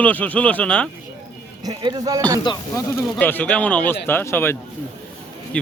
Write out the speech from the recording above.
1600, 1600 না? দর্শক, কেমন অবস্থা সবাই কি?